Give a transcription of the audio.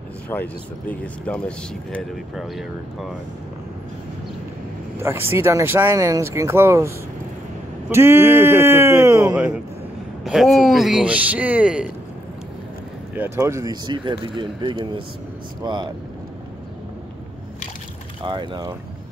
This is probably just the biggest, dumbest sheephead that we probably ever caught. I can see down there shining, it's getting close. Damn! Holy shit! Yeah, I told you these sheephead be getting big in this spot. All right, now.